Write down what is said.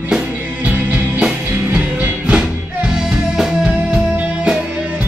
(no speech)